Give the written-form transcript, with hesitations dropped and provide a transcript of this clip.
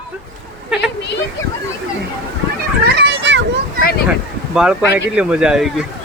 બાળકોને કેટલી મજા આવી ગઈ.